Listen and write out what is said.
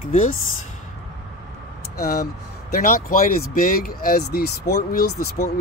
This. They're not quite as big as the Sport Wheels. The Sport